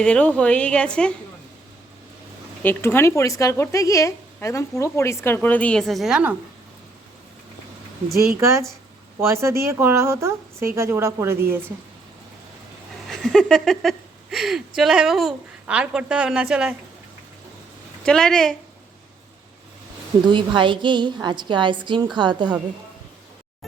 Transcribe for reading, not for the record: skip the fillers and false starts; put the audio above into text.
এদেরও হয়েই গেছে। একটুখানি পরিষ্কার করতে গিয়ে একদম পুরো পরিষ্কার করে দিয়ে এসেছে জানো। যেই কাজ পয়সা দিয়ে করা হতো সেই কাজ ওরা করে দিয়েছে। চলে আয় বাবু, আর করতে হবে না, চলায় চলায় রে। দুই ভাইকেই আজকে আইসক্রিম খাওয়াতে হবে।